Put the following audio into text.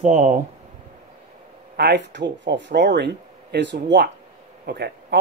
For F2 for fluorine is 1. Okay.